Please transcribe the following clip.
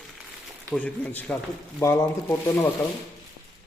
Poşetinden çıkartıp bağlantı portlarına bakalım.